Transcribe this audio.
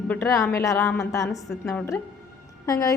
ಬಿಟ್ರೆ ಆಮೇಲೆ ಆರಾಮ್ ಅಂತ ಅನಿಸ್ತೈತೆ ನೋಡಿರಿ. ಹಾಗಾಗಿ.